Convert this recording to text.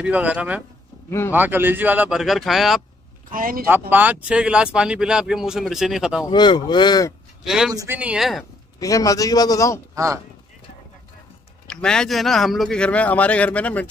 वगैरह में वहाँ कलेजी वाला बर्गर खाएं आप, आप 5-6 गिलास पानी पिलाएं, आपके मुंह से मिर्चें नहीं खत्म होंगी। कुछ भी नहीं है। लेकिन मजे की बात बताऊं? हाँ। मैं जो है ना, हम लोग के घर में, हमारे घर में ना मिर्च।